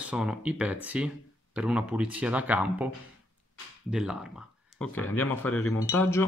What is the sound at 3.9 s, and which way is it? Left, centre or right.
Speech, centre.